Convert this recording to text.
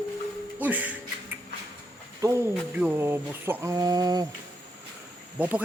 Uish. Tu dia besarnya. Berapa?